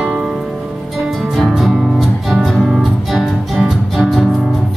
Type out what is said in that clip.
(no speech)